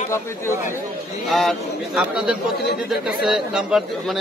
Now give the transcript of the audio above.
আর আপনাদের প্রতিনিধিদের কাছে নাম্বার মানে।